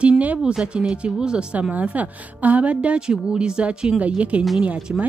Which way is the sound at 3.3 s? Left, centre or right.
Right.